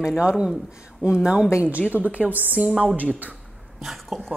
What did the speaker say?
Melhor um não bendito do que o sim maldito. Concordo.